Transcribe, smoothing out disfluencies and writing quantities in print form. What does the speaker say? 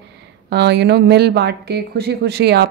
मिल बांट के खुशी खुशी आप।